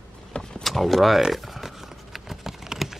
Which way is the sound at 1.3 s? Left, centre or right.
Centre.